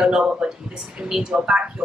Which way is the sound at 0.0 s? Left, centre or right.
Right.